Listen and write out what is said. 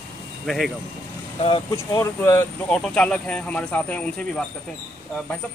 रहेगा। कुछ और जो ऑटो चालक हैं हमारे साथ हैं, उनसे भी बात करते हैं। भाई साहब।